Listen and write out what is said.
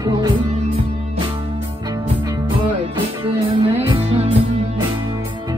For a destination.